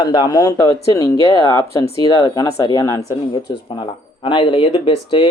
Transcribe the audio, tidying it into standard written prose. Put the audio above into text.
அந்த அமௌண்ட்டை வச்சு நீங்கள் ஆப்ஷன் சி தான் அதுக்கான சரியான ஆன்சர் நீங்கள் சூஸ் பண்ணலாம். ஆனால் இதில் எது பெஸ்ட்டு?